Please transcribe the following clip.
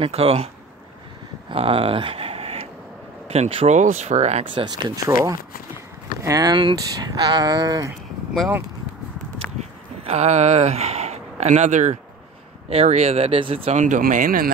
Technical controls for access control, and another area that is its own domain, and